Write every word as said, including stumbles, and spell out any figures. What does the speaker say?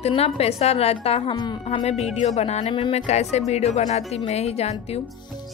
इतना पैसा रहता हम हमें वीडियो बनाने में। मैं कैसे वीडियो बनाती मैं ही जानती हूँ।